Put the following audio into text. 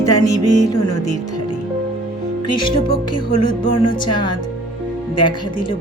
তা নিবে এলো নদীর ধারে। কৃষ্ণপক্ষে হলুদ বর্ণ চাঁদ দেখা দিল।